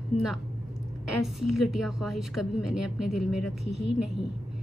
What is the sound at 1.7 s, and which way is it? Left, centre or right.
Speech, centre.